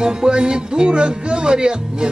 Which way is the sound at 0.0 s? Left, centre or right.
Right.